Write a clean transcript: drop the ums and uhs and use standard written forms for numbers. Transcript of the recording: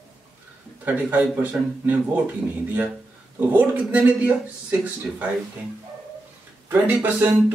35% ने वोट ही नहीं दिया। तो वोट कितने ने दिया? 65 ने। 20%